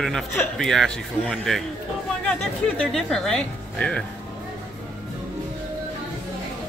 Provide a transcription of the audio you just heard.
Enough to be ashy for one day. Oh my God, they're cute. They're different, right? Yeah.